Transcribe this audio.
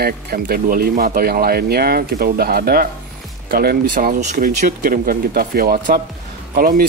MT25 atau yang lainnya, kita udah ada. Kalian bisa langsung screenshot, kirimkan kita via WhatsApp. Kalau